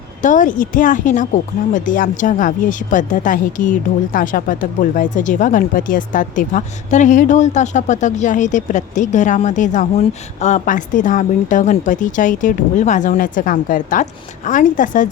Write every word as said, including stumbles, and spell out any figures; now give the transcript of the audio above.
तर इथे आहे ना कोकणामध्ये आमच्या गावी अशी पद्धत आहे की ढोल ताशा पथक बोलवायचं जेव्हा गणपती असतात तेव्हा. तर हे ढोल ताशा पथक जे आहे ते प्रत्येक घरामध्ये जाऊन पाच ते दहा मिनटं गणपतीच्या इथे ढोल वाजवण्याचं काम करतात. आणि तसंच.